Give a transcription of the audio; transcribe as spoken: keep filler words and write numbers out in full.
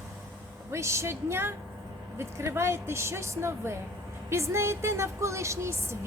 Ви щодня відкриваєте щось нове, пізнаєте навколишній світ.